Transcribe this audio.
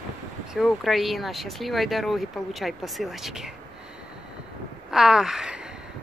Все, Украина, счастливой дороги, получай посылочки. Ах.